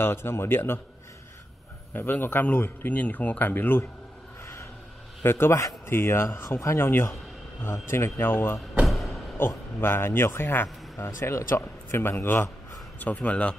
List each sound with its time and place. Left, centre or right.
0.0 s a man's voice: left
2.0 s speech: left
5.2 s a man's voice: left
8.8 s a sound: centre
9.8 s a man's voice: left
13.0 s speech: left